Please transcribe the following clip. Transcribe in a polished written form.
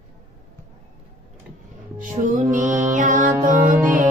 শুনিয়া তোদের।